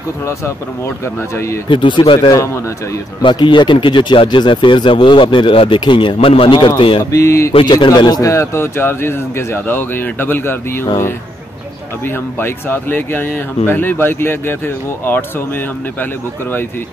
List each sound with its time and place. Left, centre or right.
1.3 s mantra: left
1.7 s speech: left
2.1 s speech: left
3.2 s speech: left
7.1 s mantra: left
7.6 s speech: left
8.2 s speech: left
12.4 s speech: left